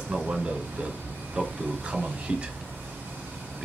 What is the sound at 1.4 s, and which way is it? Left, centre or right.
Speech, right.